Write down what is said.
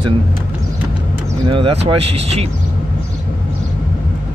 And you know, that's why she's cheap.